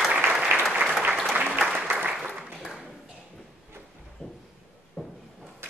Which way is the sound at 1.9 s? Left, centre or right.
Right.